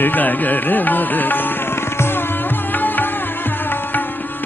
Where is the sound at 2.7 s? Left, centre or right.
Left.